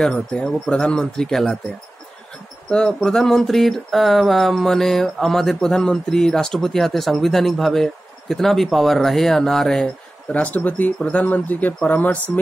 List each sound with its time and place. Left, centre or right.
0.0 s speech: centre
2.7 s a sound: centre
10.3 s speech: centre